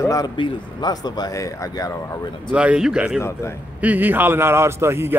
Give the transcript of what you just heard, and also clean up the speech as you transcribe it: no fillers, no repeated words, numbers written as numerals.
A lot of beaters, a lot of stuff I had, I got on already. Like, yeah, you got everything. He hollering out all the stuff he got.